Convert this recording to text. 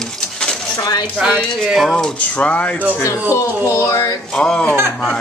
Tri-tip. Oh, tri-tip. Some pulled pork. Oh my.